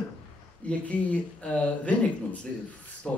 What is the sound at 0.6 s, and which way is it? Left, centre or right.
Speech, left.